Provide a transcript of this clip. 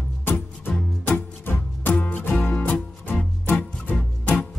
(no speech)